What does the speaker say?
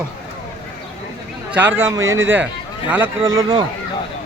ಚಾರ್ಧಾಮ್ ಏನಿದೆ ನಾಲ್ಕರಲ್ಲೂ.